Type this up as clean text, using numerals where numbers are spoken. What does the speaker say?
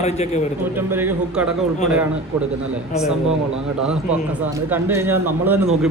റേഞ്ചൊക്കെ വരുത്തുള്ളൂ. 150 രൂപയ്ക്ക് ഹുക്ക് അടക്കം ഉൾപ്പെടെയാണ് കൊടുക്കുന്നത് അല്ലേ? സംഭവം കൊള്ളാം കേട്ടോ. അത് പക്ക സാധനം. ഇത് കണ്ടു കഴിഞ്ഞാൽ നമ്മൾ തന്നെ നോക്കി.